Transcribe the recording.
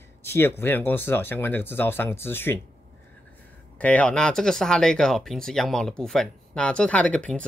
企业股份有限公司哦，相关这个制造商的资讯。OK 哈，那这个是它的一个瓶子样貌的部分。那这是它的一个瓶子。